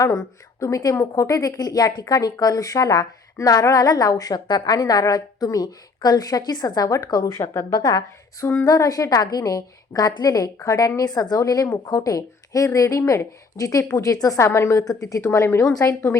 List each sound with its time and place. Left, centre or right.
0.0 s a woman's voice: left
11.4 s a woman's voice: left
14.8 s a woman's voice: left